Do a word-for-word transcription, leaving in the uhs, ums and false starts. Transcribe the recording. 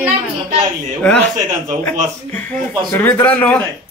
भूक लागली, उपवास आहे त्यांचा, उपवास उपवास. तर मित्रांनो. नाही.